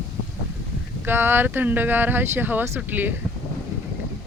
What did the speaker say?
गार थंडगार अशी हवा सुटली.